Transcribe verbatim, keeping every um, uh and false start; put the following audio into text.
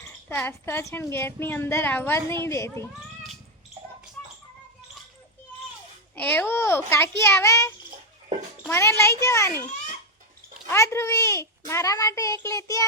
તો આસ્થા છે ને ગેટની અંદર આવવા જ નહીં દેતી. એવું કાકી આવે, મને લઈ જવાની. અ ધ્રુવી, મારા માટે એક લેતી.